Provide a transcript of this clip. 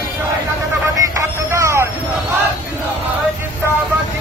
জাতীয়তাবাদী ছাত্রদল জিন্দাবাদ।